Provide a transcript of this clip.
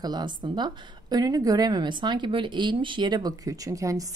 Aslında önünü görememe, sanki böyle eğilmiş yere bakıyor. Çünkü hani.